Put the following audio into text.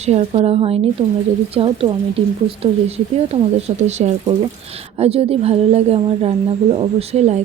Share করা হয়নি। তোমরা যদি চাও তো আমি ডিম পোস্তর রেসিপিও তোমাদের সাথে শেয়ার করব। আর যদি ভালো লাগে আমার রান্নাগুলো, অবশ্যই লাইক।